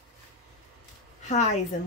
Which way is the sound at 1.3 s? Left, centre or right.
Left.